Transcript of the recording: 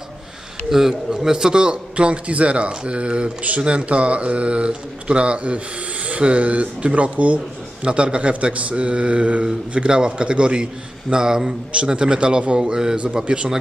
Natomiast co do Klong Teasera, przynęta, która w tym roku na targach EFTEX wygrała w kategorii na przynętę metalową, zdobyła pierwszą